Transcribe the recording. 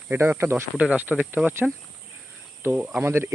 এটাও একটা 10 ফুটের রাস্তা দেখতে পাচ্ছেন। তো আমাদের।